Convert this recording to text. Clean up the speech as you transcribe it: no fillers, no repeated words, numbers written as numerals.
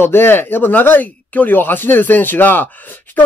ので、やっぱ長い距離を走れる選手が一